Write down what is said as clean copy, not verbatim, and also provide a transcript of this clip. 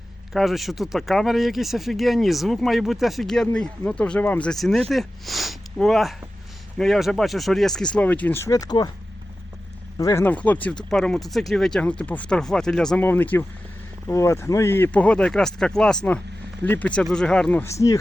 Кажуть, що тут камери якісь офігенні, звук має бути офігенний, ну то вже вам зацінити. О, ну я вже бачу, що різкість ловить він швидко. Вигнав хлопців пару мотоциклів витягнути, пофотографувати для замовників. От. Ну і погода якраз така класна, ліпиться дуже гарно сніг.